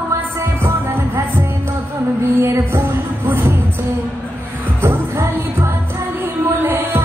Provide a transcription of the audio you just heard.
মাসে পরাণ ঘাসে নতুন বিয়ের ফুল ফুটেছে, উথালি পাথালি মনে।